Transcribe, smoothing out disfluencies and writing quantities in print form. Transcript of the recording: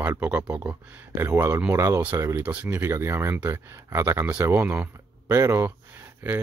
Poco a poco. El jugador morado se debilitó significativamente atacando ese bono, pero